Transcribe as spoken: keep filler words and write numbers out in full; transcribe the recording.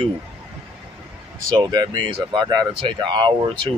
So that means if I gotta take an hour or two.